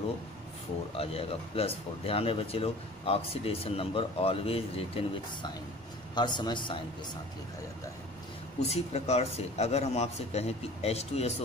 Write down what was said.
4 आ जाएगा, +4। ध्यान है बच्चे लोग, oxidation number always written with sign, हर समय साइन के साथ लिखा जाता है। उसी प्रकार से अगर हम आपसे कहें कि H2SO।